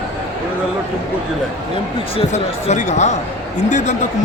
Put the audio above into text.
ಉಳಿದೆಲ್ಲ ತುಮಕೂರು ಜಿಲ್ಲೆ. MP ಕ್ಷೇತ್ರ. ಸರ್, ಈಗ ಹಿಂದೆ ಇದ್ದಂಥ.